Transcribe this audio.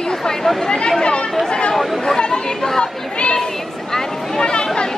You find out the booking counters if you want to go to the Elephanta Caves and if you want to go to.